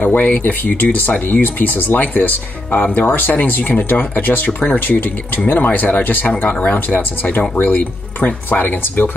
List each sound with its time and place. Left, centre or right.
0.0 s speech: left